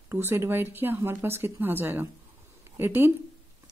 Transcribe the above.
2 से डिवाइड किया, हमारे पास कितना आ जाएगा, 18।